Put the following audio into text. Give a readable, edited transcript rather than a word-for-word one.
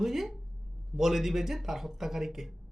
হয়ে বলে দিবে যে তার হত্যাকারীকে।